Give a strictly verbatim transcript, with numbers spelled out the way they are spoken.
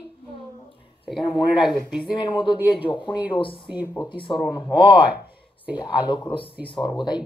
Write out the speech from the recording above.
সেখানে মনে রাখবে, প্রিজমের মধ্য দিয়ে যখনই রশ্মির প্রতিসরণ হয়, সেই আলোক রশ্মি সর্বদাই।